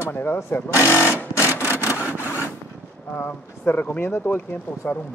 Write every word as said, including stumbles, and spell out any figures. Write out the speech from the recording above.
Manera de hacerlo. Um, se recomienda todo el tiempo usar un